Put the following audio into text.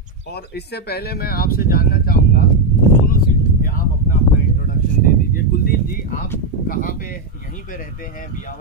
और इससे पहले मैं आपसे जानना चाहूँगा दोनों से कि आप अपना अपना इंट्रोडक्शन दे दीजिए। कुलदीप जी, आप कहाँ पे, यहीं पे रहते हैं?